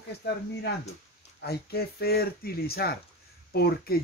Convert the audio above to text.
Que estar mirando, hay que fertilizar, porque